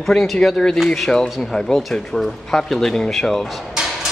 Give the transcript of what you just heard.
Putting together the shelves in high voltage. We're populating the shelves.